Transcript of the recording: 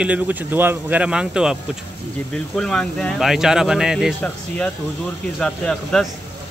के लिए भी कुछ दुआ वगैरह मांगते हो आप कुछ? जी बिल्कुल मांगते हैं। भाईचारा बने देश। शख्सियत, हुजूर की ज़ात अक़दस।